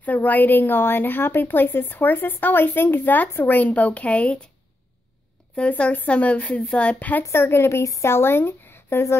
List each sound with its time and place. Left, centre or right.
0.0 s a woman's voice: left
5.6 s a woman's voice: centre
7.3 s speech: left
7.8 s speech: left
8.1 s speech: left